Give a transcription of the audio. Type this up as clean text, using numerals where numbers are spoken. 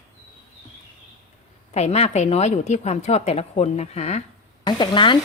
ใส่มากใส่น้อยอยู่ที่ความชอบแต่ละคนนะคะ หลังจากนั้น